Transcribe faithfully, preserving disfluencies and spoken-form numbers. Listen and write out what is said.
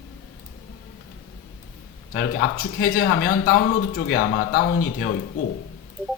자, 이렇게 압축 해제하면 다운로드 쪽에 아마 다운이 되어 있고.